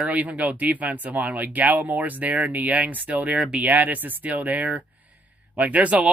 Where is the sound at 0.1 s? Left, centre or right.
Right.